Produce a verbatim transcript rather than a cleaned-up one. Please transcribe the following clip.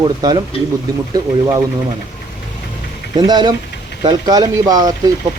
കൊടുത്താലും ഈ ബുദ്ധിമുട്ട് ഒഴിവാകുന്നതുമാണ്. എന്തായാലും തൽക്കാലം ഈ ഭാഗത്ത് ഇപ്പോൾ.